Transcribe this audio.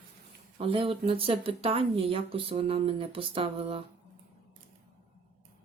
Але от на це питання якось вона мене поставила.